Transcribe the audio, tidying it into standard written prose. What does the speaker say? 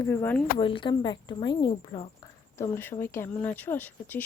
Everyone, welcome back to my new blog. তোমরা সবাই কেমন আছো? আশা করছি।